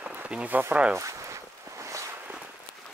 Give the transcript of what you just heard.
Ты не поправил.